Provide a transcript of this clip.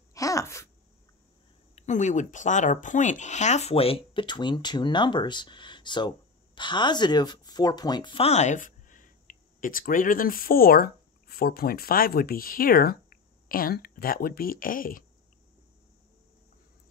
Half. And we would plot our point halfway between two numbers. So positive 4.5, it's greater than 4, 4.5 would be here, and that would be A.